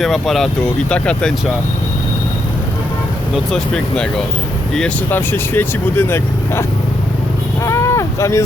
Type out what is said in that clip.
Aparatu i taka tęcza. No coś pięknego. I jeszcze tam się świeci budynek. Tam jest.